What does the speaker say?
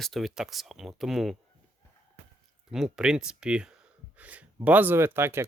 Виставить так само. Тому, в принципі, базове так, як.